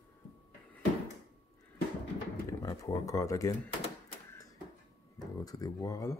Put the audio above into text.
Get my power cord again. Go to the wall.